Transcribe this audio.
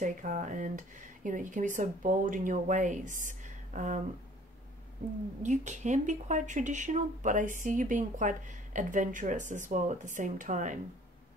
Taker, and you know, you can be so bold in your ways. You can be quite traditional, but I see you being quite adventurous as well at the same time.